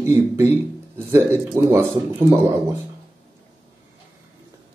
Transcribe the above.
I B زائد ونواصل ثم أعوض.